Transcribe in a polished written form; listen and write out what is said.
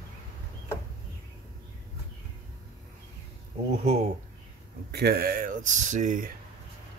Ooh. Okay, let's see.